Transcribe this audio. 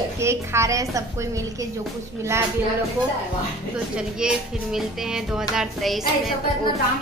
Cake खा रहे हैं सब कोई मिलके, जो कुछ मिला अभी हम लोग को। तो चलिए फिर मिलते हैं 2023 में। तो।